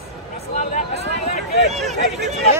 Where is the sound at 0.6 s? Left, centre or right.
Left.